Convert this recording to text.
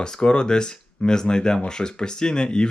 Скоро десь ми знайдемо щось постійне і